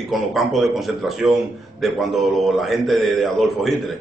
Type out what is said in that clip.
Con los campos de concentración de cuando la gente de Adolfo Hitler.